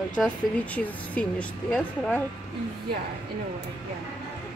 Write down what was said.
Just which is finished, yes, right? Yeah, in a way, yeah.